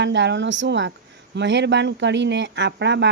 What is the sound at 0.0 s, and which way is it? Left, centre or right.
Speech, right.